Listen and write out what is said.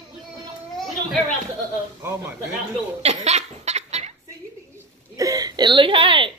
We don't air out the Oh my goodness. Outdoors. It look hot.